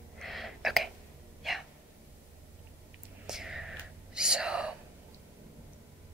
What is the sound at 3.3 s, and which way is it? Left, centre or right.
Whispering, centre.